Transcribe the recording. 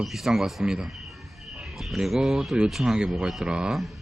비싼 것 같습니다. 그리고 또 요청한 게 뭐가 있더라?